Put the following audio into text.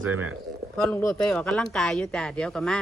ใช่แม่ พ่อลุงโรดไปออกกำลังกายอยู่จ้ะเดี๋ยวก็มา